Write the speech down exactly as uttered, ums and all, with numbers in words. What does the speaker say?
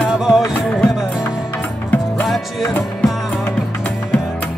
Have all you women right here to my.